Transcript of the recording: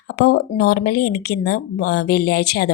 അപ്പോൾ നോർമലി എനിക്കിന്ന് വെള്ളിയാഴ്ച.